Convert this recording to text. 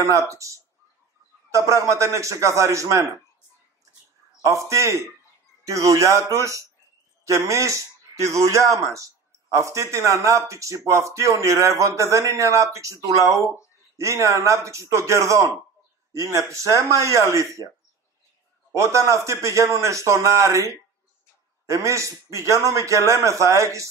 Ανάπτυξη. Τα πράγματα είναι ξεκαθαρισμένα. Αυτοί τη δουλειά τους και εμείς τη δουλειά μας. Αυτή την ανάπτυξη που αυτοί ονειρεύονται δεν είναι η ανάπτυξη του λαού, είναι η ανάπτυξη των κερδών. Είναι ψέμα ή αλήθεια; Όταν αυτοί πηγαίνουν στον Άρη, εμείς πηγαίνουμε και λέμε θα έχεις